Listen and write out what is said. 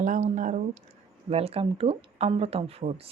ఎలా ఉన్నారు? Welcome to Amrutham foods.